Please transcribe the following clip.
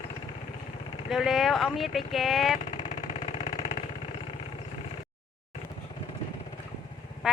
เร็วๆ เอามีดไปเก็บ